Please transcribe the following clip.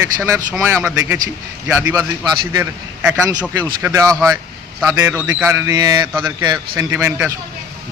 ইলেকশনের সময় আমরা দেখেছি যে আদিবাসীদের একাংশকে উস্কে দেওয়া হয়, তাদের অধিকার নিয়ে তাদেরকে সেন্টিমেন্টে।